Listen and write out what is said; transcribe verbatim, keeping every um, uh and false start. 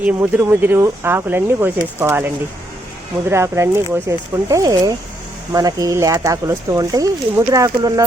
ఈ ముదురు ముదురు ఆకులన్నీ కోసేసుకోవాలండి. ముదురు ఆకులన్నీ కోసేసుకుంటే మనకి లేత ఆకులు వస్తూ ఉంటాయి. ఈ ముదురు ఆకులు ఉన్న.